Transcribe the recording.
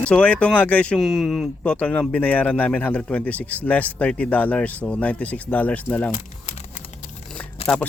So ito nga guys yung total ng binayaran namin, 126 less $30. So $96 na lang. Tapos